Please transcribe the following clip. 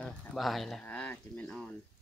ບາຍແລ້ວ. ຈະແມ່ນອ່ອນ.